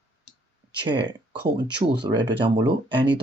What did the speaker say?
Chair ခုံအချို့ဆိုတဲ့အတွက်ကြောင့်မို့လို့ any.